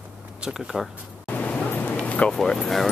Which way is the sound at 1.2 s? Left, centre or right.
Left.